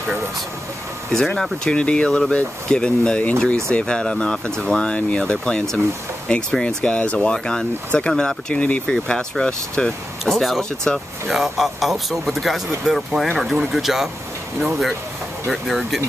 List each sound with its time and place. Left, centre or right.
1.3 s speech: centre
3.4 s speech: centre
8.9 s speech: centre
10.2 s speech: centre
10.6 s speech: centre
11.2 s speech: centre
15.4 s speech: centre